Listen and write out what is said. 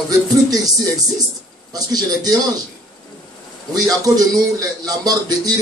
On ne veut plus qu'ici existe parce que je les dérange. Oui, à cause de nous, la mort de